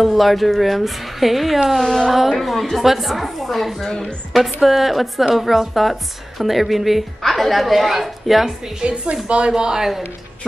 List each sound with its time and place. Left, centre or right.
0.0 s a woman's voice: centre
1.9 s a woman's voice: centre
8.8 s speech: right
9.6 s speech: right